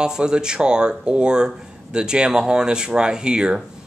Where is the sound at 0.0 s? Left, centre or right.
Centre.